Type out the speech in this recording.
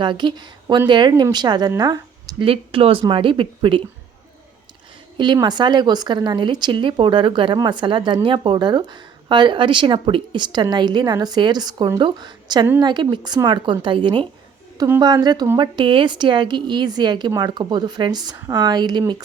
ಹಾಗಾಗಿ ಒಂದೆರಡು ನಿಮಿಷ ಅದನ್ನು ಲಿಡ್ ಕ್ಲೋಸ್ ಮಾಡಿ ಬಿಟ್ಬಿಡಿ. ಇಲ್ಲಿ ಮಸಾಲೆಗೋಸ್ಕರ ನಾನಿಲ್ಲಿ ಚಿಲ್ಲಿ ಪೌಡರು, ಗರಂ ಮಸಾಲ, ಧನಿಯಾ ಪೌಡರು, ಅರಿಶಿನ ಪುಡಿ ಇಷ್ಟನ್ನು ಇಲ್ಲಿ ನಾನು ಸೇರಿಸ್ಕೊಂಡು ಚೆನ್ನಾಗಿ ಮಿಕ್ಸ್ ಮಾಡ್ಕೊತಾ ಇದ್ದೀನಿ. ತುಂಬ ಅಂದರೆ ತುಂಬ ಟೇಸ್ಟಿಯಾಗಿ ಈಸಿಯಾಗಿ ಮಾಡ್ಕೋಬೋದು ಫ್ರೆಂಡ್ಸ್. ಇಲ್ಲಿ ಮಿಕ್ಸ್.